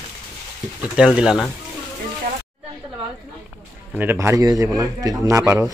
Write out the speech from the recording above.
তো তেল দিলা না, মানে এটা ভারী হয়ে যাবো না তুই না পারো।